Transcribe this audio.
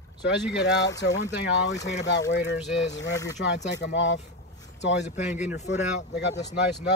So as you get out, so one thing I always hate about waders is whenever you're trying to take them off, it's always a pain getting your foot out. They got this nice nut.